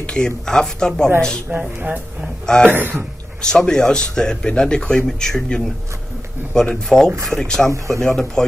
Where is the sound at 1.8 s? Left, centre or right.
Right.